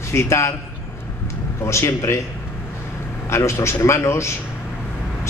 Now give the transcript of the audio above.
Citar, como siempre, a nuestros hermanos.